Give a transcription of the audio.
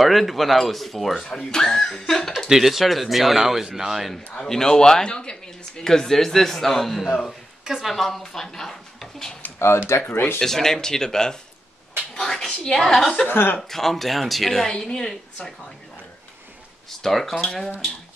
Started when I was 4. How do you track these? Dude, it started for me when I was 9. You know why? Don't get me in this video. Because there's this, Oh, okay. Because my mom will find out. Decoration. Is her name Tita Beth? Fuck yeah. Calm down, Tita. Oh, yeah, you need to start calling her that. Start calling her that?